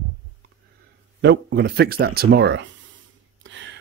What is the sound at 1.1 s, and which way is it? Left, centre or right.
Speech, right.